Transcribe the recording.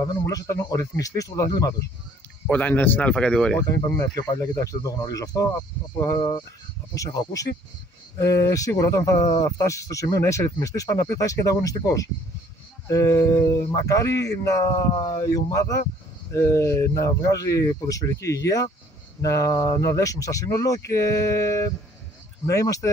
Μου λες, ήταν ο ρυθμιστής του πρωταθλήματος. Όταν ήταν στην Α κατηγορία. Όταν ήταν, ναι, πιο παλιά, κοιτάξτε, δεν το γνωρίζω αυτό, από όσο έχω ακούσει. Σίγουρα όταν θα φτάσεις στο σημείο να είσαι ρυθμιστής, πάει να πει θα είσαι και ανταγωνιστικός. Μακάρι η ομάδα να βγάζει ποδοσφαιρική υγεία, να δέσουμε σαν σύνολο και να είμαστε.